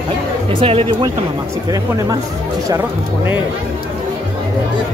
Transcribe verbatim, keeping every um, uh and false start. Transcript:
Ay, esa ya le dio vuelta, mamá. Si querés poner más chicharrón, poné.